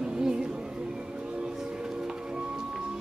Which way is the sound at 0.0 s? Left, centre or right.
Right.